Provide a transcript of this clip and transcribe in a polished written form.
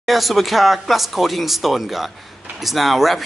Supagard glass coating stone guard is now wrapped.